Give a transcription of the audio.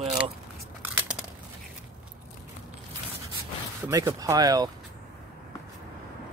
Well, so make a pile.